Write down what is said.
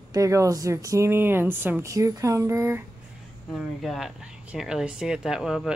Big old zucchini and some cucumber. And then we got, I can't really see it that well, but